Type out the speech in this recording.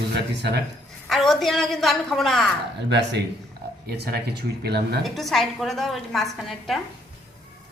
Gujarati salad. আর ও দিও না কিন্তু, আমি খাবো না। আর ব্যাস এই, এছাড়া কিছুই পেলাম না। একটু সাইড করে দাও ওই মাঝখানেরটা।